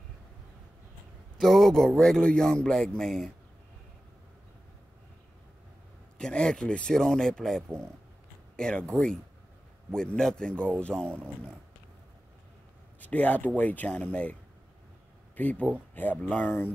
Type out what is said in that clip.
Thug or regular young black man can actually sit on that platform and agree with nothing goes on on there. Stay out the way, China Mac. People have learned.